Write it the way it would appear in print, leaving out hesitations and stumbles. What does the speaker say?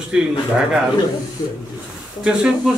भएकाहरू त्यसैको।